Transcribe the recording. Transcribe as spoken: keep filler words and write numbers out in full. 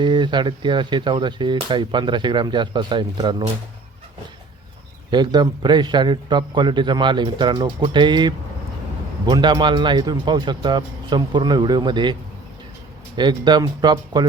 साडे तेराशे, चौदाशे, काही पंधराशे ग्रॅमच्या आसपास आहे मित्रांनो. एकदम फ्रेश आणि टॉप क्वालिटीचा माल आहे मित्रांनो. कुठेही भुंडा माल नाही. तुम्ही पाहू शकता संपूर्ण व्हिडिओमध्ये एकदम टॉप क्वालिटी.